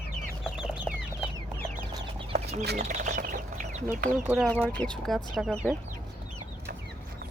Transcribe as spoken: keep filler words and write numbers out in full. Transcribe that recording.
নতুন করে আবার কিছু গাছ লাগাবে।